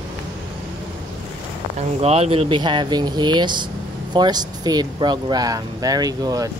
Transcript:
Tanggol will be having his forced feed program. Very good.